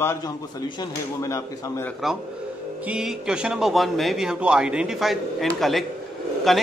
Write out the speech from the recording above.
बार जो हमको सोल्यूशन है वो मैंने आपके सामने रख रहा हूँ कि क्वेश्चन नंबर 1 में we have to identify and connect।